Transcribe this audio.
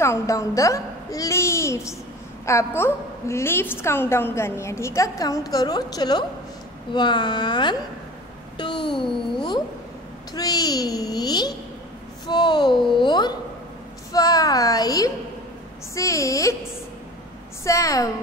Count down the leaves. आपको leaves count down करनी है, ठीक है? काउंट करो, चलो। 1 2 3 4 5 6 7।